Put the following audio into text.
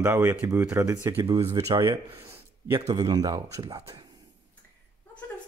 Jakie były tradycje, jakie były zwyczaje? Jak to wyglądało przed laty? No przede